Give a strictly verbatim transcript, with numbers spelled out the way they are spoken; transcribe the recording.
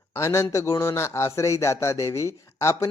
અનંત ગુણોના આશ્રયદાતા દેવી, આપની.